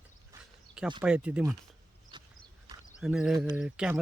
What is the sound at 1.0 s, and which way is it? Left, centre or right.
Speech, centre.